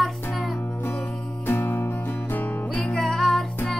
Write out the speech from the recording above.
Family. We got.